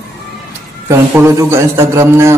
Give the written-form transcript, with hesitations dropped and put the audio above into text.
Kalian follow juga Instagramnya.